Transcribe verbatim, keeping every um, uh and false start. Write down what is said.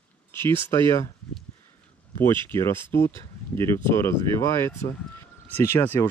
Чистая, почки растут, деревцо развивается. Сейчас я уже